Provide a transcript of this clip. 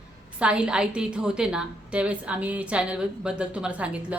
साहिल आई ते इथं होते ना, त्यावेळेस आम्ही चॅनलबद्दल तुम्हाला सांगितलं.